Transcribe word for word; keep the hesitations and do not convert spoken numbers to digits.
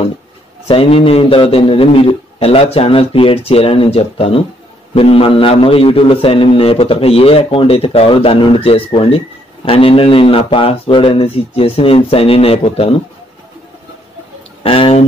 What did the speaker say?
Sign in అయిన తర్వాత ఏంటంటే మీరు ఎలా ఛానల్ క్రియేట్ చేయాలని నేను చెప్తాను. మీరు మన నార్మల్గా యూట్యూబ్లో సైన్ ఇన్ అయిపోతారు, ఏ అకౌంట్ అయితే కావాలో దాని నుండి చేసుకోండి. అండ్ ఏంటంటే నేను నా పాస్వర్డ్ అనేసి ఇచ్చేసి నేను సైన్ ఇన్ అయిపోతాను. అండ్.